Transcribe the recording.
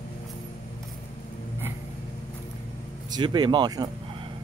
植被茂盛。